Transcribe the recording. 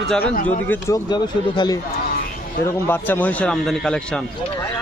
যাবেন, যেদিকে চোখ যাবে শুধু খালি এরকম বাচ্চা মহিষের আমদানি কালেকশন।